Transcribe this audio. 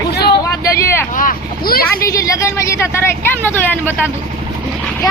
જવાબ દેજે. ગાંધીજી લગ્નમાં જતા તારે કેમ નતું એને બતાતું?